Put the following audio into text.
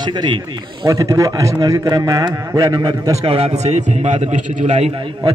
त्यसै गरी अतिथिको आसन ग्रहणको क्रममा वडा नम्बर 10 का वडा अध्यक्ष भीमबहादुर विष्टज्यूलाई।